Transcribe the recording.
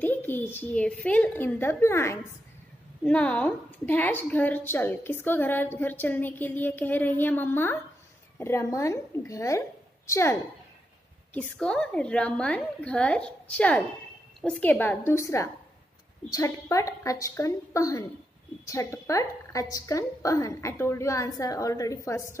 कीजिए। Fill in the blanks. Now dash घर चल। किसको घर घर चलने के लिए कह रही है मम्मा? रमन घर चल। किसको? रमन घर चल। उसके बाद दूसरा, झटपट अचकन पहन। झटपट अचकन पहन। I told you answer already first.